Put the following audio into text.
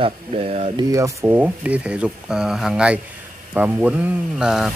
Đạp để đi phố, đi thể dục hàng ngày và muốn là.